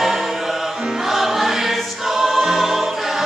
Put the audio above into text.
Mama, it's cold.